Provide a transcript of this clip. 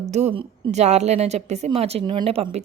వద్దు జారలేనని చెప్పేసి మా చిన్నోడినే పంపించాను.